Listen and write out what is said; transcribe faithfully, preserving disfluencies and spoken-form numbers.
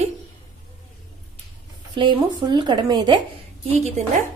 Flame full ಕಡಿಮೆ ಇದೆ. ಈಗ ಇದನ್ನ.